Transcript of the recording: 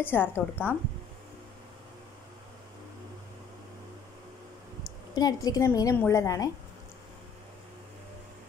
ചേർത്ത് കൊടുക്കാം. പിന്നെ എടുത്തിരിക്കുന്ന മീൻ മുള്ളനാണ്.